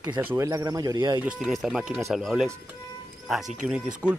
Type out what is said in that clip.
Que a su vez la gran mayoría de ellos tienen estas máquinas saludables. Así que una disculpa.